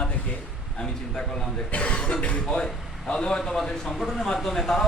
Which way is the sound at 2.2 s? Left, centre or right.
Left.